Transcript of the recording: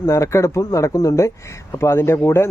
നറുക്കെടുപ്പും നടക്കുന്നുണ്ട്. അപ്പോൾ അതിന്റെ കൂടെ.